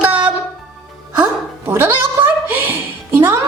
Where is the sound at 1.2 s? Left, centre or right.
Right.